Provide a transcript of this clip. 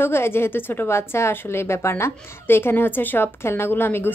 যেহেতু ছোট বাচ্চা আসলে ব্যাপার না। তো এখানে হচ্ছে সব খেলনাগুলো আমি।